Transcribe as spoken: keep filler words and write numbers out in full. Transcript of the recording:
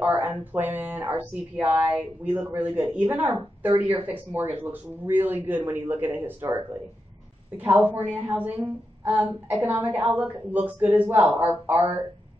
Our unemployment, our C P I, we look really good. Even our thirty-year fixed mortgage looks really good when you look at it historically. The California housing, um, economic outlook looks good as well. Our, our